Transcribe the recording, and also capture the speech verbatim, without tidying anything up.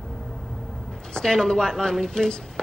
Stand on the white line, will you please?